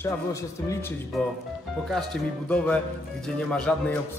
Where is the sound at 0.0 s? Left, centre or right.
Centre.